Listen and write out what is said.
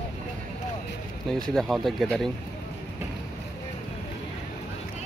Now you see the how the gathering.